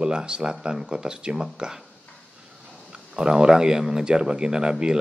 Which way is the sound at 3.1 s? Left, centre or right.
Centre.